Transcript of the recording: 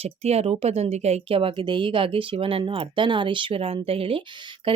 ಶಕ್ತಿಯ ರೂಪದೊಂದಿಗೆ ಐಕ್ಯವಾಗಿದೆ. ಹೀಗಾಗಿ ಶಿವನನ್ನು ಅರ್ಧನಾರೀಶ್ವರ ಅಂತ ಹೇಳಿ.